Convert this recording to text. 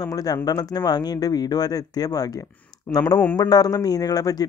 നമ്മൾ രണ്ടെണ്ണത്തിന് വാങ്ങിയിട്ടുണ്ട്. വീട് വരെ എത്തിയ ഭാഗ്യം. നമ്മുടെ മുമ്പുണ്ടായിരുന്ന മീനുകളെ പറ്റി.